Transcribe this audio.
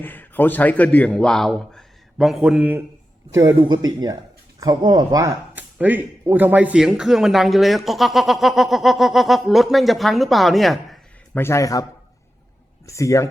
เขาใช้กระเดื่องวาล์ว บางคนเจอดูคาติเนี่ยเขาก็แบบว่าเฮ้ยโอ้ทำไมเสียงเครื่องมันดังจังเลยก๊อกก๊อกก๊อกก๊อกก๊อกก๊อกก๊อกก๊อกรถแม่งจะพังหรือเปล่าเนี่ย ไม่ใช่ครับ เสียง